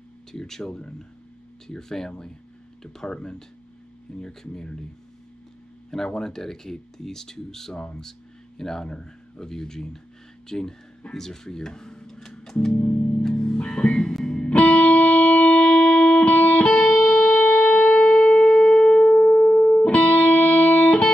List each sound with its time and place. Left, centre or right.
0.3 s speech: centre
5.9 s speech: centre
7.7 s speech: left
12.7 s music: left
19.0 s music: left
20.0 s music: centre